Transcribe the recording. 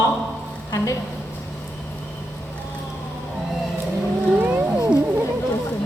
พันได้